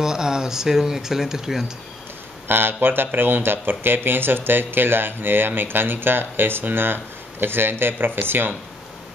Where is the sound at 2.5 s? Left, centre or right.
Right.